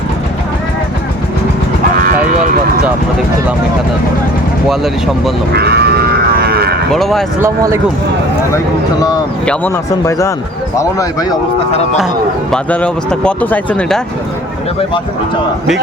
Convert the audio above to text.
শাহিওয়াল বাচ্চা আমরা দেখছিলাম এখানে, কোয়ালিটি সম্পন্ন। বড় ভাই, আসসালামু আলাইকুম। ওয়ালাইকুম সালাম। কেমন আছেন ভাইজান? ভালো নাই ভাই, অবস্থা খারাপ। বাজারের অবস্থা। কত চাইছেন এটা? এটা ভাই 62 চাওয়া।